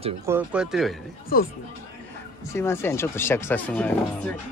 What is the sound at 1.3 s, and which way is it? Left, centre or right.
Speech, left.